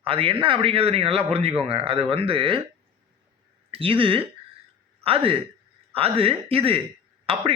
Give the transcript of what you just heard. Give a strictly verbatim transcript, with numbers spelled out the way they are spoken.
அது என்ன அப்படிங்கிறத நீங்கள் நல்லா புரிஞ்சுக்கோங்க. அது வந்து இது அது அது இது அப்படி.